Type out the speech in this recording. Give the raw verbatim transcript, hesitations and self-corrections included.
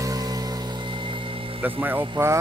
That's my opa.